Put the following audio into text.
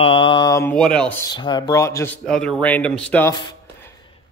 What else? I brought just other random stuff.